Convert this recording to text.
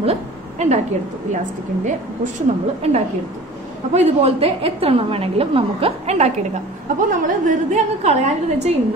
നമ്മൾ ഉണ്ടാക്കിയെടുത്തു. ഇലാസ്റ്റിക്കിന്റെ ബുഷ് നമ്മൾ ഉണ്ടാക്കിയെടുത്തു. അപ്പോൾ ഇതുപോലത്തെ എത്ര എണ്ണം വേണമെങ്കിലും നമുക്ക് ഉണ്ടാക്കിയെടുക്കാം. അപ്പോൾ നമ്മൾ വെറുതെ അങ്ങ് കളയാനെന്ന് വെച്ചാൽ.